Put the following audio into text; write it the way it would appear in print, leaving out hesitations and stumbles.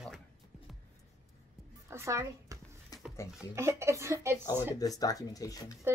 Oh, sorry. Thank you. I'll look at this documentation.